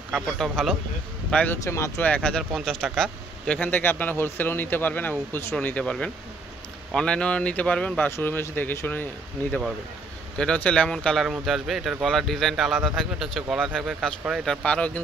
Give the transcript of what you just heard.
কাপড়টাও ভালো। প্রাইস হচ্ছে মাত্র 1050 টাকা। তো এখান থেকে আপনারা হোলসেলও নিতে পারবেন এবং খুচরো নিতে পারবেন, অনলাইনেও নিতে পারবেন বা শোরুমে এসে দেখে শুনে নিতে পারবেন। তো এটা হচ্ছে লেমন কালারের মধ্যে আসবে। এটার গলার ডিজাইনটা আলাদা থাকবে, এটা হচ্ছে গলা থাকবে কাজ করা। এটার পাড়াও কিন্তু।